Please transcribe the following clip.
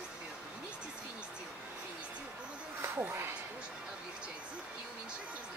Фу.